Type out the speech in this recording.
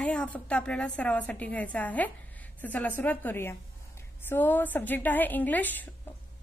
हा फक्त आपल्याला सरावासाठी घ्यायचा आहे. सो चला सुरुवात करूया. सो सब्जेक्ट आहे इंग्लिश.